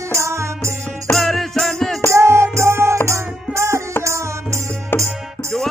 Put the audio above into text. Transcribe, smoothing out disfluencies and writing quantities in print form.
दर्शन दे दो अंतर्यामी।